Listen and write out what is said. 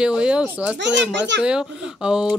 होयो, स्वस्थ होयो, मस्त होयो। और।